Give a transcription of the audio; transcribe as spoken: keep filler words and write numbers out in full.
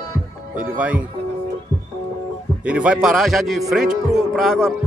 Ele vai... Ele vai parar já de frente para a água.